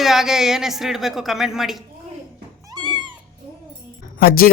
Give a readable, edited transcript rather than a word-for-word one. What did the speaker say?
ಹಾಗೆ ಏನು ಹೆಸರು ಇಡಬೇಕು ಕಮೆಂಟ್ ಮಾಡಿ. ಅಜ್ಜಿ.